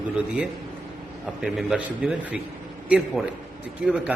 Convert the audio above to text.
দিয়ে আপনি মেম্বারশিপ নেবেন ফ্রি। এরপরে যে কীভাবে।